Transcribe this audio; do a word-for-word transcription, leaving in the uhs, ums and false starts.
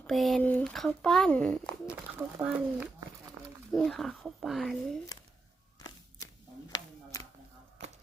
เป็นข้าวปั้น ข้าวปั้น นี่ค่ะข้าวปั้น